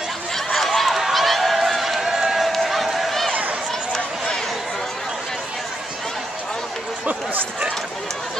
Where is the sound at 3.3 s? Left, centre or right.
Right.